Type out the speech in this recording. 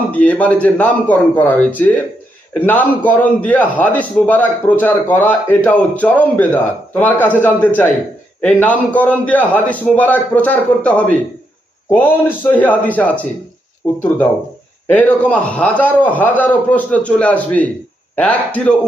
দিয়ে, মানে যে নামকরণ করা হয়েছে, নামকরণ দিয়ে হাদিস মুবারক প্রচার করা এটাও চরম বেদাত। তোমার কাছে জানতে চাই, এই নামকরণ দিয়ে হাদিস মুবারক প্রচার করতে হবে, কোন সহি হাদিস আছে? উত্তর দাও। এইরকম হাজারো হাজারো প্রশ্ন চলে আসবে, একটিরও।